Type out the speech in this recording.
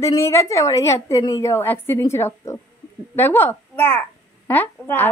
নিয়ে গেছে, এবার এই হাত দিয়ে নিয়ে যাও এক সিরিঞ্জ রক্ত। দেখবো? হ্যাঁ।